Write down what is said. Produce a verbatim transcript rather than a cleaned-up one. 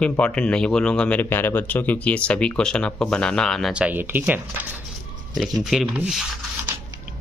Important नहीं बोलूँगा मेरे प्यारे बच्चों, क्योंकि ये सभी क्वेश्चन आपको बनाना आना चाहिए, ठीक है। लेकिन फिर भी।